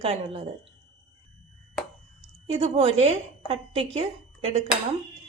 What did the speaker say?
ക്കാനുള്ളത്. ഇതുപോലെ കട്ടിക്ക് എടുക്കണം.